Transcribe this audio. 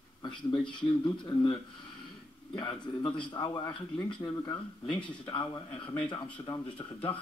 Als je het een beetje slim doet en ja, wat is het oude eigenlijk? Links neem ik aan? Links is het oude en gemeente Amsterdam, dus de gedachte.